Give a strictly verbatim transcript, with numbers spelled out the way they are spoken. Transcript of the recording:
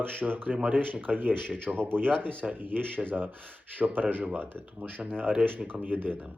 Так що, крім Орешника, є ще чого боятися і є ще за що переживати, тому що не Орешником єдиним.